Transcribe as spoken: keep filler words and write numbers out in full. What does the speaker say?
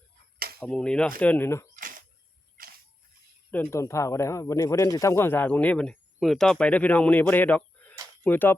เอามุงนี้เนาะเดินนี่เนาะ เดินต้นผ้าก็ได้วันนี้พอเด่นสิทำความสะอาดตรงนี้บัดนี้มือต่อไปเด้อพี่น้องมื้อนี้บ่ได้เฮ็ดดอก มือต่อ